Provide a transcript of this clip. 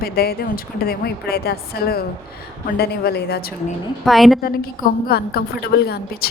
పెద్దగా అయితే ఉంచుకుంటుందేమో, ఇప్పుడైతే అస్సలు ఉండనివ్వలేదు ఆ చున్నీని. పైన తనకి కొంగు అన్కంఫర్టబుల్గా అనిపించింది.